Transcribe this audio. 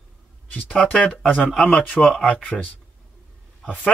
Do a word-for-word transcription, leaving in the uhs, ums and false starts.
She started as an amateur actress. Her